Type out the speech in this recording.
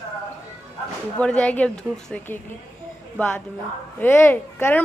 ऊपर जाएगी, अब धूप सेकेगी बाद में। ए करण।